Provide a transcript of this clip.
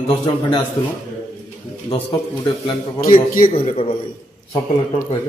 10 ଜଣ ଖଣ୍ଡେ ଆସିଥିଲୁ, ଦସ୍ତଖତ ଗୋଟେ ପ୍ଲେନ୍ ପେପର। କିଏ କହିଲେ କରବା ଲାଗି? ସବ୍ କଲେକ୍ଟର କହିଲେ।